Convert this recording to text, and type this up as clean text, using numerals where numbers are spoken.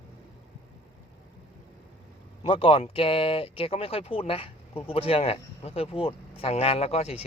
เมื่อก่อนแกก็ไม่ค่อยพูดนะคุณครูประเทืองอ่ะไม่ค่อยพูดสั่งงานแล้วก็เฉ